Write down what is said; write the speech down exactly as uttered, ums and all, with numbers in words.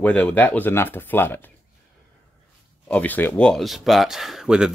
Whether that was enough to flood it. Obviously it was, but whether